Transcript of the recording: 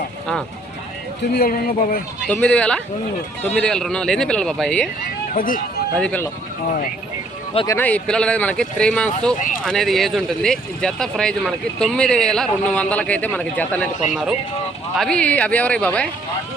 9200 బాబాయ్. 9,000? 9200. ఎన్ని పిల్లలు బాబాయ్? 10. 10 పిల్లలు. ఓకేనా? ఈ పిల్లలు అనేది మనకి 3 మంత్స్ అనేది ఏజ్ ఉంటుంది. జత ప్రైజ్ మనకి 9,200కైతే మనకి జత అనేది కొన్నారు. అవి ఎవరి బాబాయ్?